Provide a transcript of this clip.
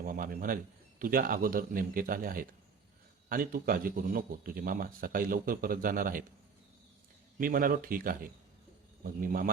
तेव्हा मामी म्हणाली, तुझ्या अगोदर नेमकेच आले आहेत आणि तू काळजी करू नको, तुझे मामा सकाळी लवकर परत जाणार आहेत. मी म्हणालो, ठीक आहे. मग मी मामा.